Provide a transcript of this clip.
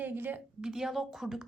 İlgili bir diyalog kurduk.